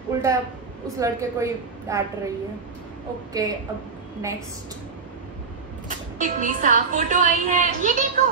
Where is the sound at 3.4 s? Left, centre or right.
Centre.